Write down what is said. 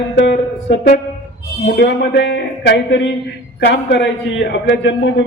नंतर सतत मुंडव्यामध्ये काहीतरी काम करायची, आपल्या जन्मभूमी.